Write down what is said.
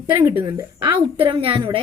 ഉത്തരം കിട്ടുന്നുണ്ട്. ആ ഉത്തരം ഞാനിവിടെ.